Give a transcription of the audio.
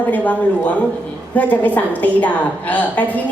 ไปในวังหลวง เพื่อจะไปสั่งตีดาบ เออ แต่ที